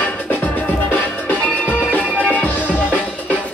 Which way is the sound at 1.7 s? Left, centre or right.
Left.